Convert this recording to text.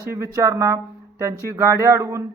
अशी विचारणा त्यांची गाडी अडवून.